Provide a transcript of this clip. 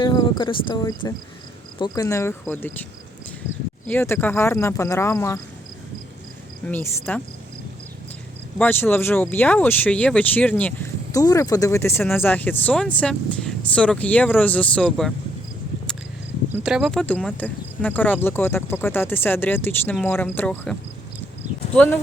Його використовувати, поки не виходить. І отака гарна панорама міста. Бачила вже об'яву, що є вечірні тури подивитися на захід сонця 40 євро з особи. Ну, треба подумати. На кораблику отак покататися Адріатичним морем трохи.